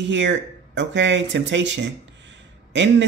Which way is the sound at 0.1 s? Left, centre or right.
Right.